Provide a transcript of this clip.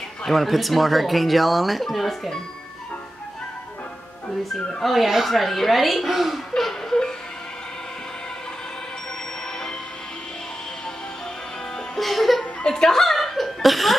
You want to put some more hurricane gel on it? No, it's good. Let me see what. Oh yeah, it's ready. You ready? It's gone.